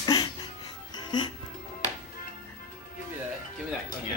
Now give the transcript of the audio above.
Give me that. Give me that can.